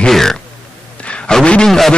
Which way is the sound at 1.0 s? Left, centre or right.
Left.